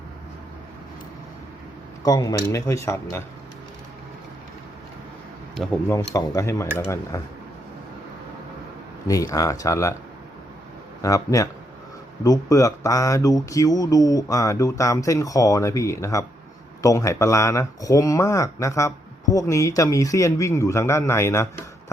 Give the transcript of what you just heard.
กล้องมันไม่ค่อยชัดนะ เดี๋ยวผมลองส่องก็ให้ใหม่แล้วกันอ่ะ นี่ชัดแล้ว นะครับเนี่ย ดูเปลือกตาดูคิ้วดูตามเส้นคอนะพี่นะครับ ตรงไหปลาร้านะคมมากนะครับ พวกนี้จะมีเสี้ยนวิ่งอยู่ทางด้านในนะ